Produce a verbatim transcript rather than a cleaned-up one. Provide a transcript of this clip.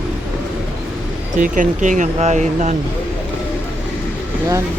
Chicken King ang kainan. Yan.